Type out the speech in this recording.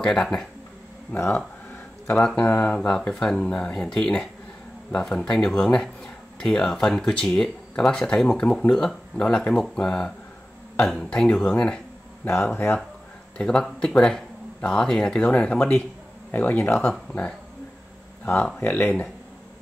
Cài đặt này. Đó, các bác vào cái phần hiển thị này và phần thanh điều hướng này, thì ở phần cử chỉ ấy, các bác sẽ thấy một cái mục nữa, đó là cái mục ẩn thanh điều hướng này này. Đó, có thấy không? Thì các bác tích vào đây. Đó thì cái dấu này sẽ mất đi. Đấy, các bác nhìn rõ không? Này. Đó, hiện lên này.